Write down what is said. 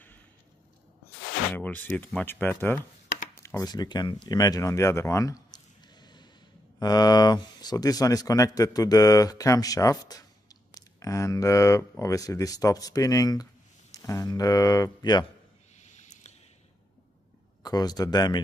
I will see it much better. Obviously you can imagine on the other one. So this one is connected to the camshaft, and obviously this stopped spinning, and yeah, caused the damage.